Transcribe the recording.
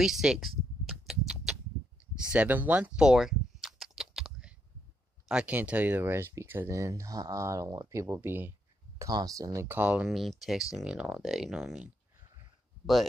6 714. I can't tell you the rest because then I don't want people be constantly calling me, texting me, and all that, you know what I mean? But